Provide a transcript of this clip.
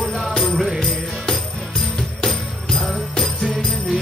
Lot of red.